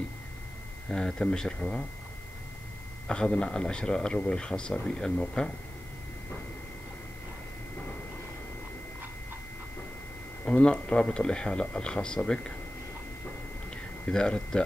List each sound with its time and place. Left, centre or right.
0.8 s a man's voice: centre
3.1 s a man's voice: centre
10.4 s a man's voice: centre
14.0 s a man's voice: centre